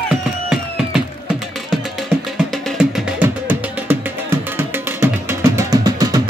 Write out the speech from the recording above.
(no speech)